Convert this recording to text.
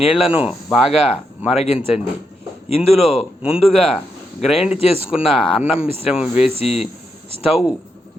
నీళ్లను బాగా మరిగించండి. ఇందులో ముందుగా గ్రైండ్ చేసుకున్న అన్నం మిశ్రమం వేసి స్టవ్.